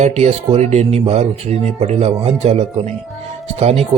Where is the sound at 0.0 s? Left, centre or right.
Right.